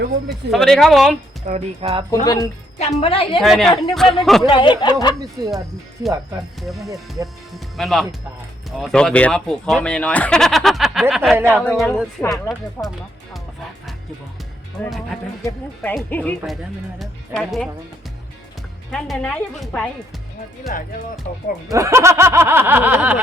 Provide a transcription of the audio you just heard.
ดี๋ยวผมไปซื้อ สวัสดีครับผม สวัสดีครับ คุณเป็น จำไม่ได้เลย ใครเนี่ย นึกว่าไม่ เดี๋ยว ใด เดี๋ยวผมไปซื้อเชือกกันเดี๋ยวมาเฮ็ดเบ็ด มันบอก ติดตา อ๋อ ตกเบ็ด มาผูกคอไม่น้อย เบ็ดได้แล้วแต่ว่าเหลือเชือก ฝากแล้วไปพร้อมเนาะ ฝากอยู่บอก ไปไป อย่าเพิ่งไป ไปได้ไม่น้อยเด้อ ฝากเนี่ยท่านนะอย่าเพิ่งไป ที่หลานจะรอเขากล่อง